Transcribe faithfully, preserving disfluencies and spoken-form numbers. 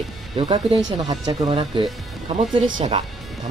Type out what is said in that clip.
旅客電車の発着もなく、貨物列車が。